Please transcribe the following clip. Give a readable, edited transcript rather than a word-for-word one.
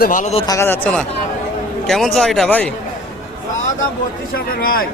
ভালো তো থাকা যাচ্ছে না। কেমন চাই এটা ভাই? 32,000 ভাই।